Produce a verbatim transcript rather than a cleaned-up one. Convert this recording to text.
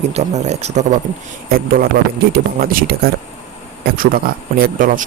কিন্তু আপনারা একশো টাকা পাবেন, এক ডলার পাবেন, যেটা বাংলাদেশি টাকার একশো টাকা, মানে এক ডলার।